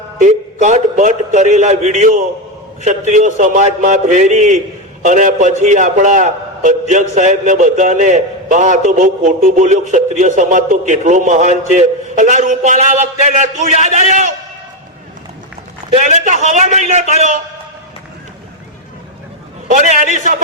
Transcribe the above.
એક cut but કરેલા video ક્ષત્રિય સમાજમાં ફેરી અને પછી આપણા અધ્યક્ષ સાહેબને બધાને, બા, આ તો બહુ ખોટું બોલ્યો, ક્ષત્રિય સમાજ તો કેટલો મહાન છે. અલા, રૂપાલા વખતે નતું યાદ આવ્યો? એને તો હવા મહિનો થયો અને એની.